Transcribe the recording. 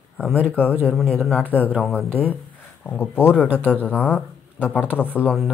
அமெரிக்காவும் ஜெர்மனி ஏதோ நாட்டில் இருக்கிறவங்க வந்து அவங்க போர் எடுத்தது தான் இந்த படத்தோட ஃபுல்.